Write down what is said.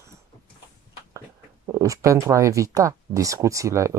Pentru a evita discuțiile.